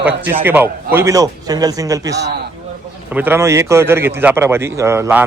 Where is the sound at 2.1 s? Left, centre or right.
Right.